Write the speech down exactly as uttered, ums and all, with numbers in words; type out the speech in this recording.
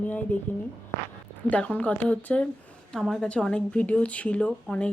দুনিয়ায় দেখিনি। এখন কথা হচ্ছে, আমার কাছে অনেক ভিডিও ছিল, অনেক।